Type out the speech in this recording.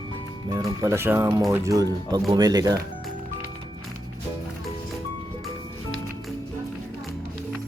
Meron pala siyang module pag bumili ka.